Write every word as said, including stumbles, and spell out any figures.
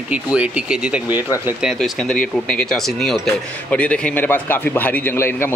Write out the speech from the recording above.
To eighty के जी तक wait रख लेते हैं, तो इसके अंदर ये टूटने के चांसेस नहीं होते। और ये देखें मेरे पास काफ़ी भारी जंगला इनका।